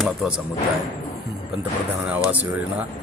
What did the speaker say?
महत्त्वाचा मुद्दा आहे. पंतप्रधान आवास योजना.